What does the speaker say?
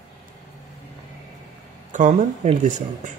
Common and this out.